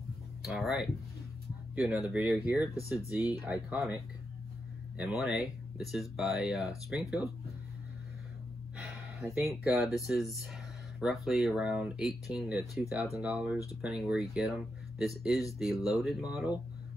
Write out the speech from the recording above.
All right, do another video here. This is the Iconic M1A. This is by Springfield. I think this is roughly around $1,800 to $2,000, depending where you get them. This is the loaded model.